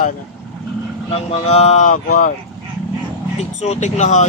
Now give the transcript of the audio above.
Ng mga kuwan, exotic na hayop.